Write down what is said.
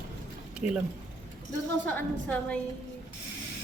Okay lang. Doon ko sa ano sa may.